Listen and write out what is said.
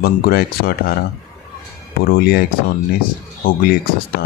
Bankura 118, Purulia 119, Hooghly 197।